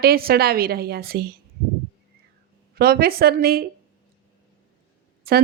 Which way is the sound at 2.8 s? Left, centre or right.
Right.